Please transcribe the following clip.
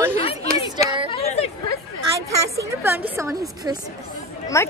Who's Easter. I'm passing the phone to someone who's Christmas. My